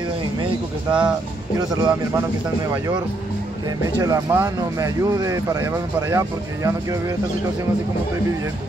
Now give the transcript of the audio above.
En México que está, quiero saludar a mi hermano que está en Nueva York, que me eche la mano, me ayude para llevarme para allá, porque ya no quiero vivir esta situación así como estoy viviendo.